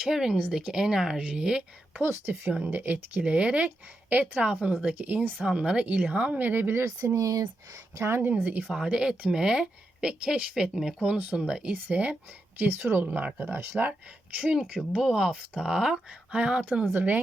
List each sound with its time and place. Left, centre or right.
0.0 s speech: centre
2.0 s speech: right
2.6 s speech: right
7.0 s speech: right
8.6 s speech: centre
12.5 s speech: right
14.4 s speech: centre